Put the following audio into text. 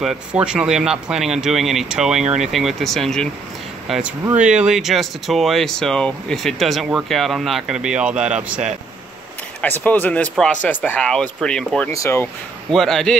But fortunately, I'm not planning on doing any towing or anything with this engine. It's really just a toy, so if it doesn't work out, I'm not going to be all that upset. I suppose in this process, the how is pretty important. So what I did